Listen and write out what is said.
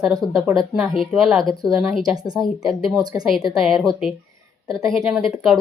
सुद्धा पडत नाही किंवा लागतसुद्धा नाही जास्त साहित्य, अगदी मोजके साहित्य तयार होते. तर आता ह्याच्यामध्ये काढू.